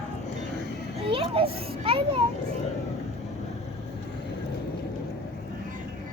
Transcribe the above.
İyiymiş. Evet.